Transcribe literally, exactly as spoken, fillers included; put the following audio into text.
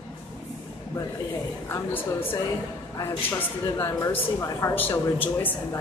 But hey, I'm just gonna say, I have trusted in thy mercy. My heart shall rejoice in thy